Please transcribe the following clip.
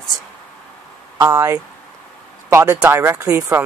I bought it directly from